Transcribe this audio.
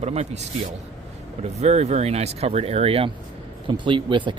But it might be steel. But a very, very nice covered area, complete with a